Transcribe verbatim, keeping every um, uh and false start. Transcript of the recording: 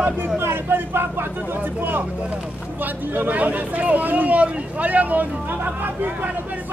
Big man, very papa, two twenty four. No worry, oye money. Big man, very.